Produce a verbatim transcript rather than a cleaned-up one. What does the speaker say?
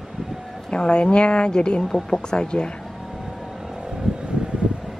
Yang lainnya jadiin pupuk saja.